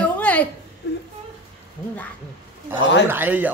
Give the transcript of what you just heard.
Uống đi. Uống lại. Uống lại đi.